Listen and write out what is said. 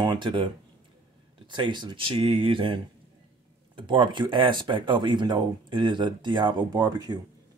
On to the taste of the cheese and the barbecue aspect of it, even though it is a Diablo barbecue.